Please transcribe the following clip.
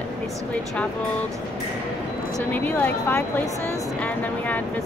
Basically traveled to maybe like 5 places, and then we had